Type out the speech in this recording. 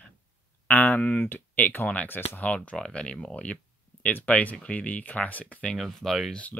And it can't access the hard drive anymore. It's basically the classic thing of those.